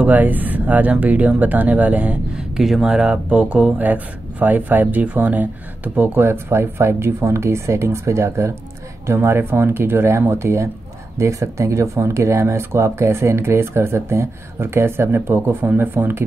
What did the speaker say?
तो गाइस आज हम वीडियो में बताने वाले हैं कि जो हमारा Poco X5 5G phone है, तो Poco X5 5G phone की सेटिंग्स पे जाकर जो हमारे फ़ोन की जो रैम होती है, देख सकते हैं कि जो फ़ोन की रैम है इसको आप कैसे इंक्रीज़ कर सकते हैं और कैसे अपने पोको फ़ोन में फ़ोन की।